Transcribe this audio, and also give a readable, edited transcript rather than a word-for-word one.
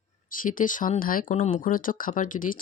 শীতের সন্ধ্যায় কোনো মুখরোচক খাবার যদি